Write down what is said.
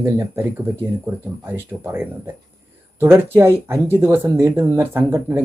പരിക്ക് പറ്റിയതിനെക്കുറിച്ചും അരിസ്റ്റോ പറയുന്നുണ്ട്. തുടർച്ചയായി 5 ദിവസം നീണ്ടുനിന്ന സംഘട്ടന.